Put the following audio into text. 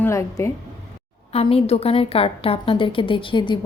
লাগবে। আমি দোকানের কার্ডটা আপনাদেরকে দেখিয়ে দিব।